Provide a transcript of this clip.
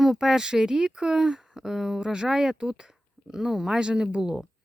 Перший рік урожая тут, ну, майже не було.